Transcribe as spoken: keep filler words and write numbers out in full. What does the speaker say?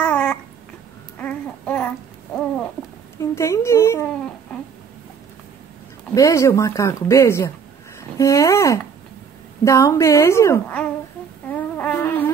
Entendi. Beija o macaco, beija. É. Dá um beijo.